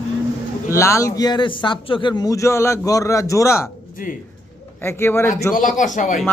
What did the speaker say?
লাল গিয়ারের সাপ চোখের মুজওয়ালা গররা জোড়া। জি। একেবারে গলা কষা ভাই।